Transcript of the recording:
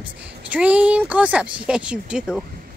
Extreme close-ups. Yes, you do.